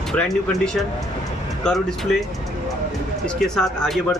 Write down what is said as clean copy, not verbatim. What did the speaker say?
Brand new condition, curve display. इसके साथ आगे बढ़।